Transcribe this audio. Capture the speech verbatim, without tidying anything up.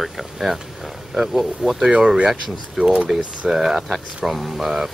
Yeah. Uh, what are your reactions to all these uh, attacks from uh,